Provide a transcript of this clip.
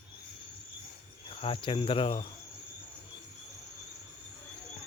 हा चंद्र.